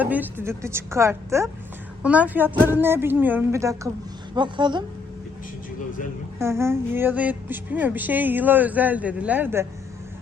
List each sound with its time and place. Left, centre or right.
0.0 s a woman's voice: centre
6.4 s a woman's voice: centre